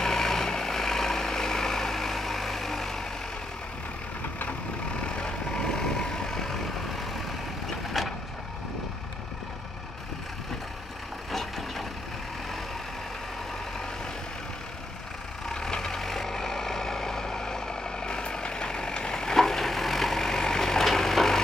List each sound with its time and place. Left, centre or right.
0.0 s vehicle: centre
5.0 s vehicle: left
8.0 s vehicle: centre
11.3 s vehicle: centre
15.4 s vehicle: centre